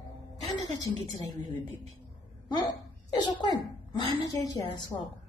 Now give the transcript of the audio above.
Ndakachengetera iwewe baby. Izvo kwani mwana chaicho haasi wako.